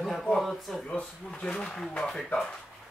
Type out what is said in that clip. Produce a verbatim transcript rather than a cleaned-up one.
De acolo țâc. Eu sunt cu genunchiul afectat.